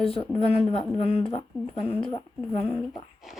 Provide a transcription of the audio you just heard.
Jezu, 2 na 2, 2 na 2, 2 na 2, 2 na 2.